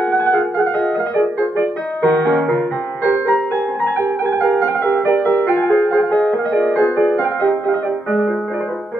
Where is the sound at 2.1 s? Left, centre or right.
Left.